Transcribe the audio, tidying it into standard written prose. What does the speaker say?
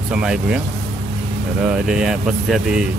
सम्म आइपुग्यौँ र अहिले यहाँ पछाडि।